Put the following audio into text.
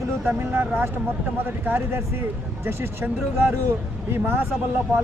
తమిళనాడు రాష్ట్ర మొట్టమొదటి కార్యదర్శి జస్టిస్ చంద్రు గారు ఈ మహాసభల్లో.